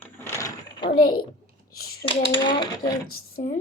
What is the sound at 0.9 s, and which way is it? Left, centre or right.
Speech, left.